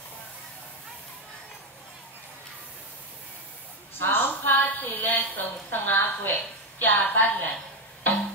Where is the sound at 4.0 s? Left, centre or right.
Left.